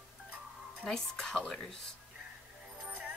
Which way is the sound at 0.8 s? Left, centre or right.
Centre.